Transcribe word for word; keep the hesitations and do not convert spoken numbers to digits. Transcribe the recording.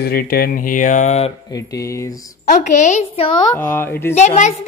Written here. It is. Okay, so Uh, it is from- they must.